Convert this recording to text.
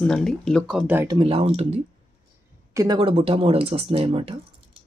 ఉందండి. Look of the item ఇలా ఉంటుంది. కింద కూడా బుటా మోడల్స్ వస్తున్నాయి అన్నమాట.